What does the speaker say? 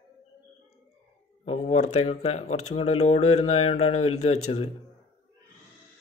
നമുക്ക് പുറത്തേക്കൊക്കെ കുറച്ചും കൂടെ ലോഡ് വരുന്നതായതുകൊണ്ടാണ് വലുത് വെച്ചത്.